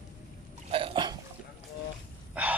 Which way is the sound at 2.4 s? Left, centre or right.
Centre.